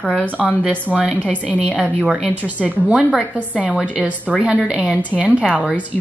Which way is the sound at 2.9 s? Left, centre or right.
Centre.